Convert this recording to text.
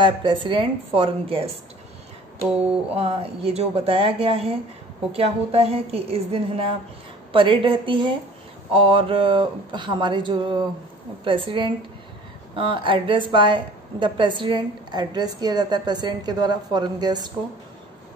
President foreign guest. तो ये जो बताया गया है वो क्या होता है कि इस दिन है ना परेड रहती है और हमारे जो president, address by the president, address किया जाता है प्रेसिडेंट के द्वारा फॉरेन गेस्ट को।